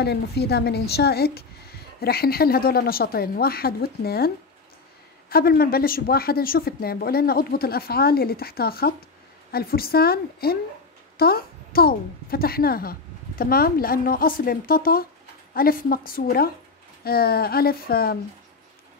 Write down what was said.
المفيدة من إنشائك. رح نحل هدول النشاطين 1 و2. قبل ما نبلش بواحد نشوف 2. بقول لنا اضبط الأفعال يلي تحتها خط. الفرسان امتطوا، فتحناها تمام، لأنه أصل امتطى ألف مقصورة، ألف.